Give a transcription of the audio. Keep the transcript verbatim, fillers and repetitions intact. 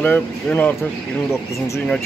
Bu gün artıq iyirmi doqquzuncu günə.